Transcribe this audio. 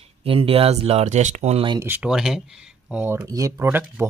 India's largest online store है और ये प्रोडक्ट।